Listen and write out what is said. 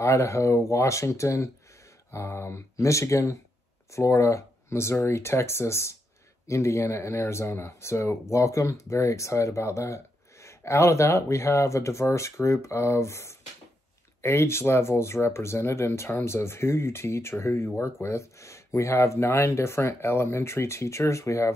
Idaho, Washington, Michigan, Florida, Missouri, Texas, Indiana, and Arizona. So welcome. Very excited about that. Out of that, we have a diverse group of age levels represented in terms of who you teach or who you work with. We have 9 different elementary teachers. We have